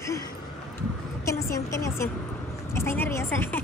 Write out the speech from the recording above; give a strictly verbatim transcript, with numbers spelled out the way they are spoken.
Qué emoción, qué emoción. Estoy nerviosa.